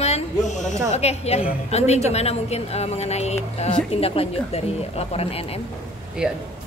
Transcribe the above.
Oke ya, nanti gimana mungkin mengenai tindak lanjut dari laporan NM? Iya.